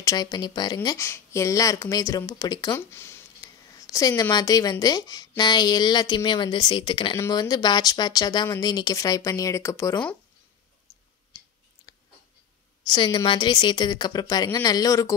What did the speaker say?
Try பண்ணி பாருங்கள், எல்லாருக்குமே இது ரொம்ப பிடிக்கும். ஸோ இந்த மாதிரி வந்து நான் எல்லாத்தையுமே வந்து சேர்த்துக்கிறேன். நம்ம வந்து பேட்ச் பேட்சாக தான் வந்து இன்றைக்கி ஃப்ரை பண்ணி எடுக்க போகிறோம். ஸோ இந்த மாதிரி சேர்த்ததுக்கப்புறம் பாருங்கள், நல்ல ஒரு